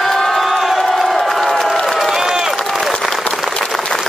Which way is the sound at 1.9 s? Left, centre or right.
Centre.